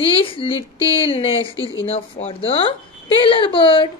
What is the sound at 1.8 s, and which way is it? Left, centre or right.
A woman's voice, left.